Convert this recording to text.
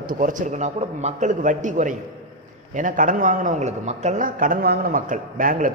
குறைச்சிருக்குன்னா கூட மக்களுக்கு வட்டி குறையும். ஏன்னா கடன் வாங்கினவங்களுக்கு, மக்கள்னால் கடன் வாங்கின மக்கள் பேங்கில்.